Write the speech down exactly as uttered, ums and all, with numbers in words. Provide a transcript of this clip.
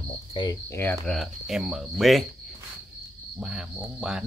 Một cây rờ em bê ba bốn ba.